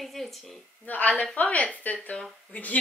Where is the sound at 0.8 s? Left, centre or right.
Left.